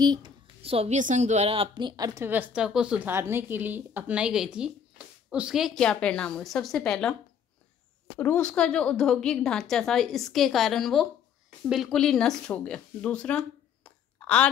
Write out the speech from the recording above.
Soviet संघ द्वारा अपनी अर्थव्यवस्था को सुधारने के लिए अपनाई गई थी, उसके क्या परिणाम हुए। सबसे पहला, रूस का जो औद्योगिक ढांचा था इसके कारण वो बिल्कुल ही नष्ट हो गया। दूसरा,